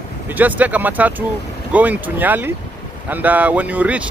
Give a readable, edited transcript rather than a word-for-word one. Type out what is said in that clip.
You just take a matatu going to Nyali, and when you reach